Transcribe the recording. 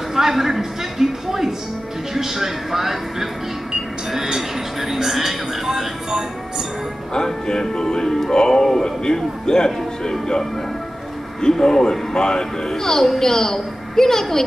550 points. Did you say 550? Hey, she's getting the hang of that thing. I can't believe all the new gadgets they've got now. You know, in my day. Oh no, you're not going.